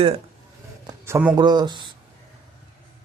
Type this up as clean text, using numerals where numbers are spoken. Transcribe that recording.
সমগ্র।